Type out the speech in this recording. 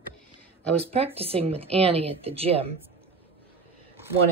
I was practicing with Annie at the gym one